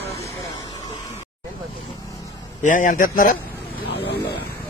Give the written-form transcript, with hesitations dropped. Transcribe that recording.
ఎంత ఇస్తున్నారా?